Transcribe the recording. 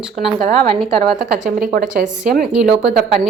ఉంచుకున్నాం కదా, అవన్నీ తర్వాత కచంబరి కూడా చేసాం. ఈ లోపు పన్నీర్.